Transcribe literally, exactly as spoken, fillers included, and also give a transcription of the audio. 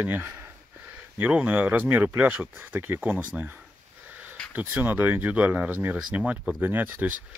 Они неровные, размеры пляшут, такие конусные. Тут все надо индивидуально размеры снимать, подгонять. То есть.